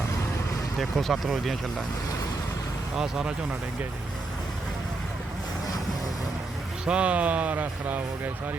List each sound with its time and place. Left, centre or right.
0.8 s speech: centre
2.9 s speech: centre
6.8 s speech: centre